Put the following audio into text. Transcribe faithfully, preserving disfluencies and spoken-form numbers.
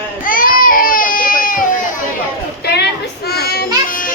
పుట్టాడనిపిస్తుంది నాకు.